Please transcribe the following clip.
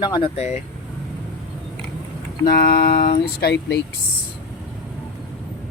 Ng ano te? Ng Skyflakes.